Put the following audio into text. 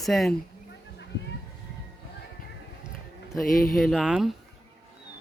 তো এই হলো আম।